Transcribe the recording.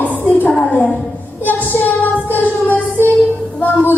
Чесний кавалер. Якщо я вам скажу мерсі, вам буде.